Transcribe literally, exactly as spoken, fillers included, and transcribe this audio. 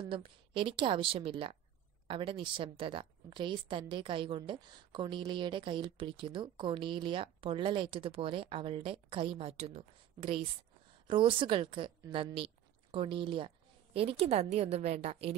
ഒന്നും എനിക്കാവശ്യമില്ല. അവിടെ നിശബ്ദത. ഗ്രേസ് തന്റെ കൈകൊണ്ട് കൊണീലിയയുടെ കയ്യിൽ പിടിക്കുന്നു. കൊണീലിയ പൊള്ളലേറ്റതുപോലെ അവളുടെ കൈ മാറ്റുന്നു. ഗ്രേസ്: റോസുകൾക്ക് നന്ദി. കൊണീലിയ: എനിക്ക് നന്ദിയൊന്നും വേണ്ട.